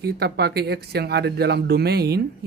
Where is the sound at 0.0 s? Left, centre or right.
Right.